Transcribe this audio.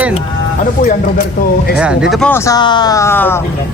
Ano po yan, Roberto Esco? Ayan, dito po sa